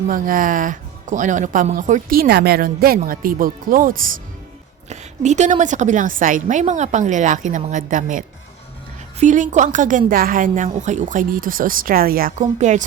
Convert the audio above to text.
Mga kung ano-ano pa, mga kortina, meron din, mga tablecloths. Dito naman sa kabilang side, may mga panglalaki na mga damit. Feeling ko ang kagandahan ng ukay-ukay dito sa Australia compared.